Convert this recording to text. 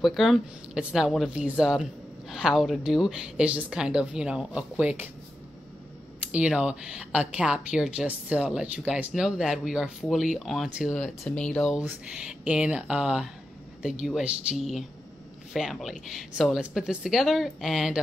Quicker. It's not one of these how to do. It's just kind of, you know, a quick, you know, a cap here just to let you guys know that we are fully onto tomatoes in the USG family. So let's put this together and